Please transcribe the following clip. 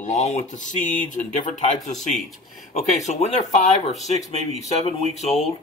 Along with the seeds and different types of seeds. Okay, so when they're 5 or 6, maybe 7 weeks old,